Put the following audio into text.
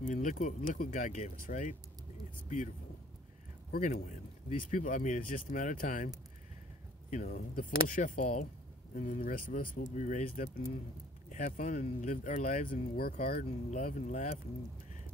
I mean, look what God gave us, right? It's beautiful. We're going to win. These people, I mean, it's just a matter of time. You know, the fool shall fall, and then the rest of us will be raised up and have fun and live our lives and work hard and love and laugh and